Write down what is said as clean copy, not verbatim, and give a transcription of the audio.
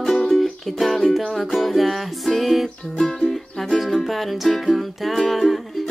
Que tal então acordar cedo? Aves não param de cantar.